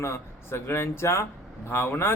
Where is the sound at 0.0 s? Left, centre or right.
Left.